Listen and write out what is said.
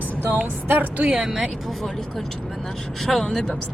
Startujemy i powoli kończymy nasz szalony babski.